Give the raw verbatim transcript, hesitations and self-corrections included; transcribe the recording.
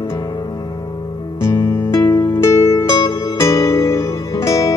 (no speech)